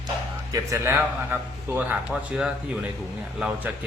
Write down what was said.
เก็บเสร็จแล้วนะครับ ตัวถาดเพาะเชื้อที่อยู่ในถุงเนี่ยเราจะเก็บ